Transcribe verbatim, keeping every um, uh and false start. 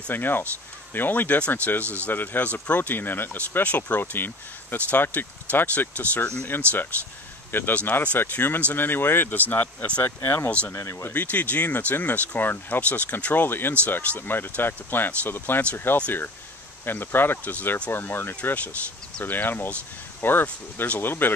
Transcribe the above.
Anything else. The only difference is, is that it has a protein in it, a special protein that's toxic, toxic to certain insects. It does not affect humans in any way. It does not affect animals in any way. The B T gene that's in this corn helps us control the insects that might attack the plants, so the plants are healthier and the product is therefore more nutritious for the animals, or if there's a little bit of